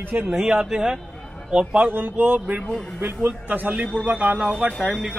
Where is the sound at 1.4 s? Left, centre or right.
Right.